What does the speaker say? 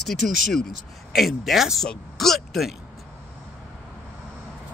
62 shootings. And that's a good thing.